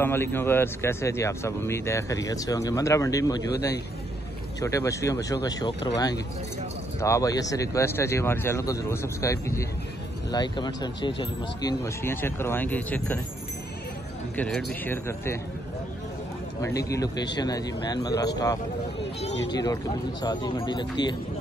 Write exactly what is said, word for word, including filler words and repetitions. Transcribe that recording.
अस्सलाम, कैसे हैं जी आप सब? उम्मीद है खैरियत से होंगे। मंदरा मंडी में मौजूद हैं, छोटे बछड़ियों बच्चों का शौक करवाएंगे। तो आप भैया से रिक्वेस्ट है जी, हमारे चैनल को ज़रूर सब्सक्राइब कीजिए, like, comments and share. जो मस्कीन मछलियाँ चेक करवाएंगे, चेक करें, उनके रेट भी शेयर करते हैं। मंडी की लोकेशन है जी मैन मदरा stop, G T road के बिल्कुल साथ ही मंडी लगती है।